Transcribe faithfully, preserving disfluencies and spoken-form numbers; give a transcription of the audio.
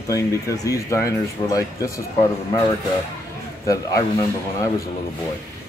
Thing because these diners were like, this is part of America that I remember when I was a little boy.